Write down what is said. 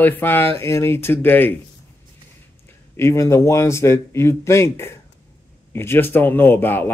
Find any today. Even the ones that you think you just don't know about.